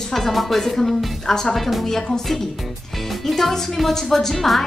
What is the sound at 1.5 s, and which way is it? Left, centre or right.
Speech, centre.